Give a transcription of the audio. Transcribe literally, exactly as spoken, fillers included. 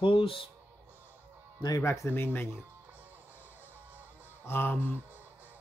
Close. Now you're back to the main menu. Um,